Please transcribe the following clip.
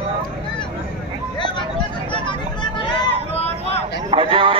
फजेवरी.